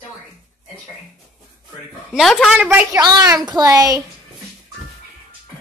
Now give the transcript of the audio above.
Don't worry, it's free. No time to break your arm, Clay.